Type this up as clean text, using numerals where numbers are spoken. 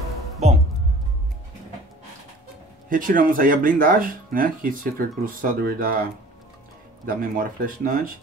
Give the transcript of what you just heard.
Bom, retiramos aí a blindagem, né? Que é esse setor de processador da memória flash NAND.